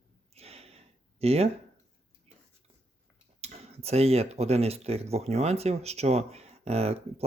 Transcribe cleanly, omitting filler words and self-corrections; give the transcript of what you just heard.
І це є один із тих двох нюансів, що